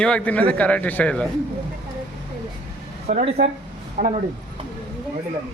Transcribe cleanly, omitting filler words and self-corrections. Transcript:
ಇವಾಗ ತಿನ್ನೋದು karate style. Sir ನೋಡಿ ಸರ್, ಅಣ್ಣ ನೋಡಿ. ನೋಡಿಲ್ಲ.